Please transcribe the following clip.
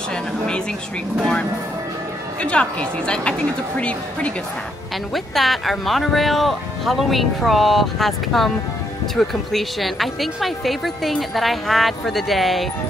Amazing street corn. Good job, Casey's. I think it's a pretty, pretty good snack. And with that, our monorail Halloween crawl has come to a completion. I think my favorite thing that I had for the day